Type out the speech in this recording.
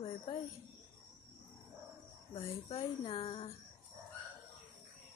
Bye-bye. Bye-bye na.